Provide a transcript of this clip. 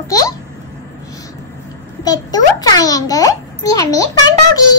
Okay? With two triangles, we have made one bogie.